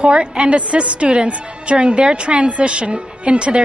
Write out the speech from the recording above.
Support and assist students during their transition into their